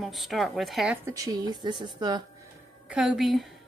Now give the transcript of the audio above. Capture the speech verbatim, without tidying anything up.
We'll start with half the cheese. This is the Colby.